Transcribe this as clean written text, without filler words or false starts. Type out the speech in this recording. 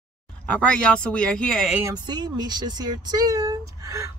All right, y'all, so we are here at AMC. Misha's here too.